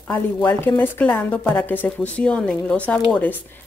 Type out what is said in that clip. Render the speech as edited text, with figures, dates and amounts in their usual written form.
Al igual que mezclando para que se fusionen los sabores.